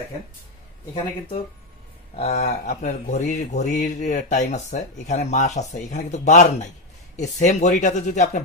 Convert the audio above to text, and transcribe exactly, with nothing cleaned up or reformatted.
দেখেন এখানে কিন্তু আপনার ঘড়ির ঘড়ির টাইম আছে, এখানে মাস আছে, এখানে কিন্তু বার নাই। এই সেম ঘড়িটাতে যদি আপনি